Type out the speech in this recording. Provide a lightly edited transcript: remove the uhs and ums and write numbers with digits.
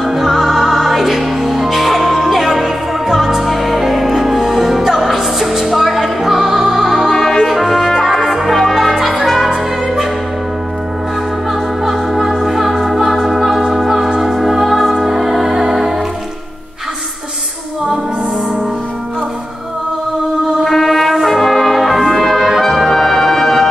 Abide, and will ne'er be forgotten. Though I search far and wide, there is no land as rotten, rotten, rotten, rotten, rotten, rotten, rotten, rotten, rotten, rotten as the swamps of home.